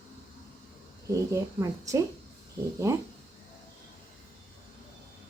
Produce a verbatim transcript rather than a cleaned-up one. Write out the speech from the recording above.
ಹೀಗೆ ಮಡಚಿ ಹೀಗೆ.